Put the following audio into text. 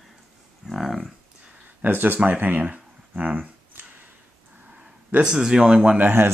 That's just my opinion. This is the only one that has